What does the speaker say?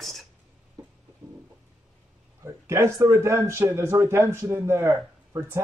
Guess the redemption. There's a redemption in there for 10.